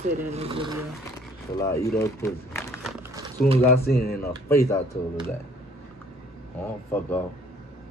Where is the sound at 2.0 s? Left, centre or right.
Centre.